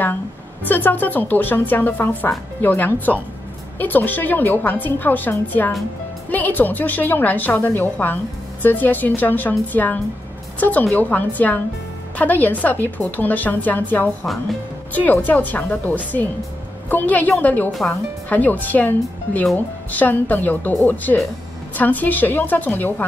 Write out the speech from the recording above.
制造这种毒生姜的方法有两种，一种是用硫磺浸泡生姜，另一种就是用燃烧的硫磺直接熏蒸生姜。这种硫磺姜，它的颜色比普通的生姜较黄，具有较强的毒性。工业用的硫磺含有铅、硫、砷等有毒物质，长期使用这种硫磺。